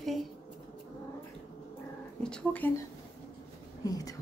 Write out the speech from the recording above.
You're talking. You're talking.